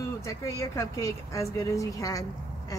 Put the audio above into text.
Decorate your cupcake as good as you can.